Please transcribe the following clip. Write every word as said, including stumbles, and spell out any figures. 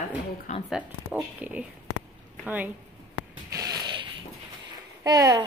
That's the whole concept. Okay. Fine. Uh.